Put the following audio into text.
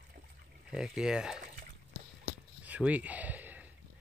Heck yeah. Sweet.